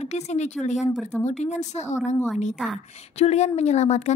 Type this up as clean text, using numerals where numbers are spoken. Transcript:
Di sini Julian bertemu dengan seorang wanita. Julian menyelamatkan.